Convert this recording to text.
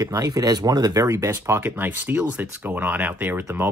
Knife. It has one of the very best pocket knife steels that's going on out there at the moment.